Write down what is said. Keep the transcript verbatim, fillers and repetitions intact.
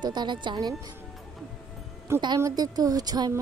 তো তারা জানেন। তার মধ্যে তো ছয়।